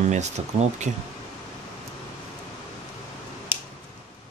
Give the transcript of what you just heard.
Место кнопки.